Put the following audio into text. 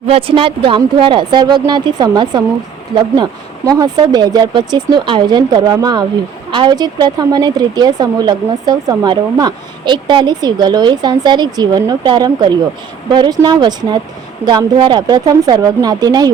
વછનાદ ગામ દ્વારા સર્વજ્ઞાતિ સમાજ સમૂહ લગ્ન મહોત્સવ 2025નું આયોજન કરવામાં આવ્યું. આયોજિત પ્રથમ અને તૃતીય સમૂહ લગ્નોત્સવ સમારોહમાં 41 યુગલોએ સાંસારિક જીવનનો પ્રારંભ કર્યો. ભરૂચના વછનાદ ગામ દ્વારા પ્રથમ સર્વજ્ઞાતિના.